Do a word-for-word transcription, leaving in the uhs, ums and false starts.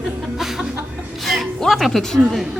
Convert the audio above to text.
꼬라지가 백수인데.